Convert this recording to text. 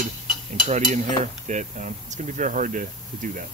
and cruddy in here that it's going to be very hard to do that.